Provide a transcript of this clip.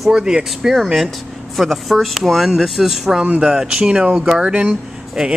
For the experiment, for the first one, this is from the Chino Garden.